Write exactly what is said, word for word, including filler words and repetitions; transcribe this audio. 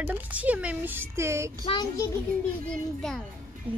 Hiç yememiştik. Bence bizim bildiğimizde alalım.